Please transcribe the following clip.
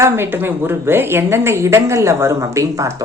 வேற்றுமை உருபு எந்தெந்த இடங்கள்ல வரும் அப்படின்னு பார்த்தோம்.